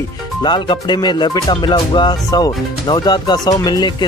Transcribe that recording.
लाल कपड़े में लपेटा मिला हुआ शव। नवजात का शव मिलने के।